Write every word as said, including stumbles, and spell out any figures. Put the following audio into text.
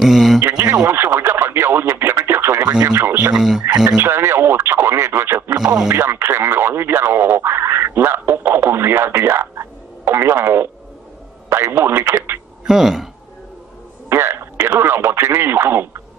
Yɛgyiri wɔ mu sɛ wɔgyapadeɛ a wonya bia bɛgye afiri yɛbɛgye afiri wo nsɛm. Ɛkyerɛ ne a wowɔ tikɔ ne ɛde sɛ mekurom bia metrɛ mu, ɔhene bia na wɔ hɔ na wokɔ kɔ wia adeɛ a, ɔmeyɛ mo na yɛbɔɔ naked ne yɛde wo no abɔnten ne yɛhuru.